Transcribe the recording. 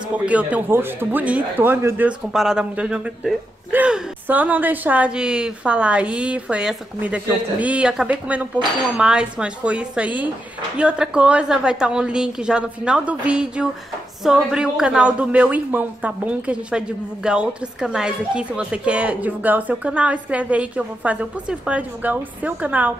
Porque eu tenho um rosto bonito, ai meu Deus, comparado a muita gente, meu Deus. Só não deixar de falar aí, foi essa comida que eu comi. Acabei comendo um pouquinho a mais, mas foi isso aí. E outra coisa, vai estar um link já no final do vídeo sobre o canal do meu irmão, tá bom? Que a gente vai divulgar outros canais aqui. Se você quer divulgar o seu canal, escreve aí que eu vou fazer o possível para divulgar o seu canal.